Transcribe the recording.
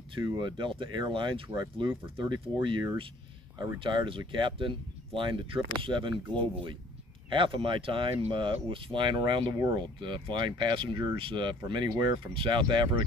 To Delta Airlines, where I flew for 34 years. I retired as a captain, flying the 777 globally. Half of my time was flying around the world, flying passengers from anywhere from South Africa.